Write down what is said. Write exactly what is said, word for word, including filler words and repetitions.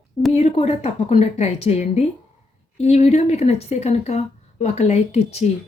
మీరు కూడా తప్పకుండా ట్రై చేయండి. ఈ వీడియో మీకు నచ్చితే కనుక ఒక లైక్ ఇచ్చి.